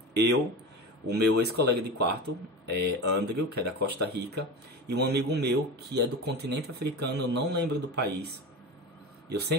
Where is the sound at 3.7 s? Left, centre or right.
Right.